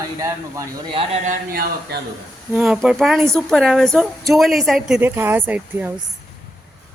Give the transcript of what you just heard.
ડાળનું પાણી, ઓલી આડા ડાળની આવક ચાલુ છે. હા, પણ પાણી સુપર આવે છે હો. જો ઓલી સાઈડથી દેખાય, આ સાઈડથી આવશે.